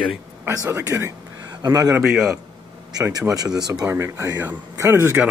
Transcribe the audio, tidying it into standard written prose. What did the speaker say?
Kitty. I saw the kitty. I'm not going to be showing too much of this apartment. I kind of just got